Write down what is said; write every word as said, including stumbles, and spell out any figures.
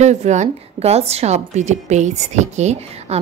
Everyone, girls shop B D page থেকে।